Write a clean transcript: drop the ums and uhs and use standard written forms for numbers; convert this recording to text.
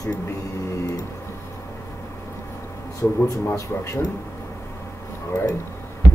Will be, so go to mass fraction. All right.